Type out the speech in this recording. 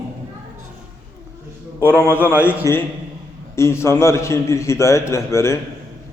O Ramazan ayı ki insanlar için bir hidayet rehberi,